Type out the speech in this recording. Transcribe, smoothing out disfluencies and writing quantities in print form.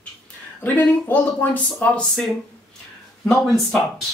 Remaining all the points are same. Now we'll start.